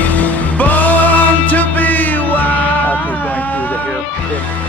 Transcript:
Born to be wild. Actually going through the hairpin.